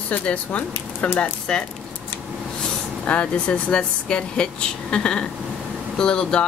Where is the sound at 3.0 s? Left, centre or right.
Left.